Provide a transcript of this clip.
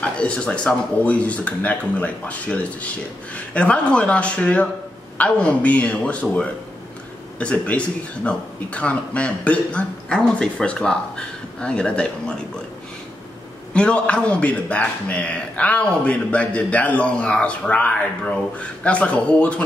It's just like something always used to connect with me, like Australia's the shit. And if I go in Australia, I won't be in, what's the word? Is it basic? No, economy, man, but not, I don't want to say first class. I ain't get that type of money, but you know, I don't want to be in the back, man. I don't want to be in the back there that long ass ride, bro. That's like a whole 20.